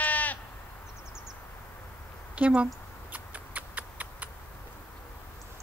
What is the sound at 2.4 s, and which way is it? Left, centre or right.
Speech, centre.